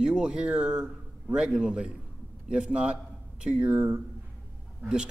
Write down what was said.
You will hear regularly, if not to your